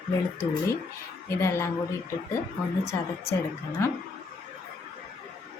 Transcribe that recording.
വെളുത്തുള്ളി ഇതെല്ലാം കൂടി ഇട്ടിട്ട് ഒന്ന് ചതച്ചെടുക്കണം.